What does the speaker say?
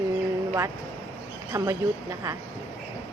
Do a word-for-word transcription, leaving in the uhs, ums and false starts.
วัด ธรรมยุทธ์นะคะ